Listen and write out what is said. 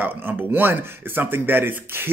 Number one is something that is